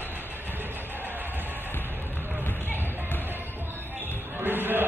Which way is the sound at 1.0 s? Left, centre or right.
Right.